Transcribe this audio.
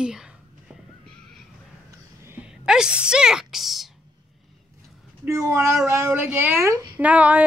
A 6! Do you want to roll again? No, I.